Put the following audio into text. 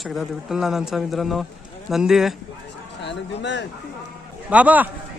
शकता विठ्ठल नानांचा मित्रांनो नंदी आहे. बाबा.